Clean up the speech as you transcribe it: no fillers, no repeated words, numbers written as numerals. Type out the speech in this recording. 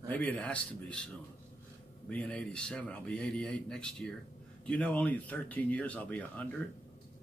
Maybe it has to be soon. Being 87, I'll be 88 next year. Do you know only in 13 years I'll be 100?